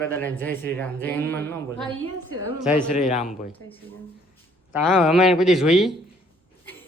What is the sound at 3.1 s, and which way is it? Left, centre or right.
Speech, centre.